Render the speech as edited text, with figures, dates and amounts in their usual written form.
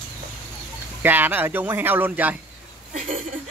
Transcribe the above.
Gà nó ở chung với heo luôn trời.